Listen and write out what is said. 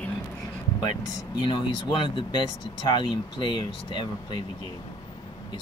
But, you know, he's one of the best Italian players to ever play the game.